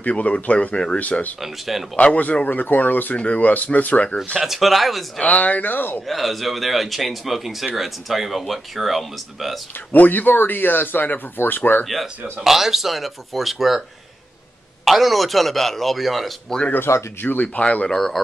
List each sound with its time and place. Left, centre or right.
0.1 s speech: left
1.4 s speech: centre
2.4 s speech: left
4.4 s speech: centre
5.2 s speech: left
6.0 s speech: centre
9.9 s speech: left
11.8 s speech: centre
14.9 s speech: centre
16.7 s speech: left
17.4 s speech: left
17.8 s speech: centre